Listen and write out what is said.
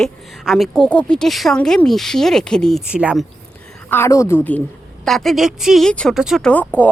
আমি কোকোপিটের সঙ্গে মিশিয়ে রেখে দিয়েছিলাম আরও দুদিন। তাতে দেখছি ছোট ছোট।